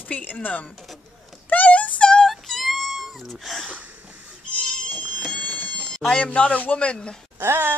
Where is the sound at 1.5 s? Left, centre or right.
Left.